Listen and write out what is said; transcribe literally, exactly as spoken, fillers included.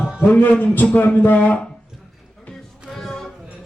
홀리님 축하합니다.